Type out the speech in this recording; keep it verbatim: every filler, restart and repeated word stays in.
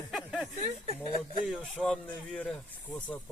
Молодий ушам не вірить, скоса.